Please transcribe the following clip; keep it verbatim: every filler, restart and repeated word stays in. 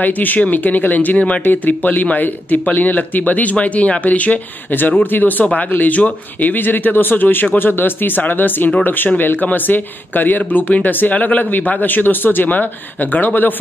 માહિતી છે. Mechanical engineer માટે ત્રિપલ ઈ ત્રિપલ ઈને લગતી બધી જ માહિતી અહીંયા આપેલી છે. જરૂરથી દોસ્તો ભાગ લેજો. એવી જ રીતે દોસ્તો જોઈ શકો છો, દસથી સાડા દસ ઇન્ટ્રોડક્શન welcome હશે, કરિયર બ્લુપ્રિન્ટ હશે, અલગ અલગ વિભાગ હશે દોસ્તો, જેમાં ઘણો બધો.